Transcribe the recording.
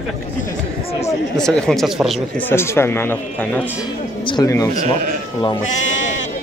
الناس الاخوان تتفرج، ما تنساش تفاعل معنا في القناة، تخلينا نسمع. اللهم.